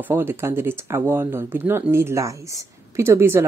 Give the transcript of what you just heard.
Of all the candidates are well known. We do not need lies. Peter Obi is all.